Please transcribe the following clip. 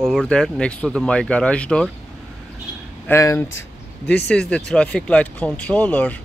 Over there next to my garage door. And this is the traffic light controller.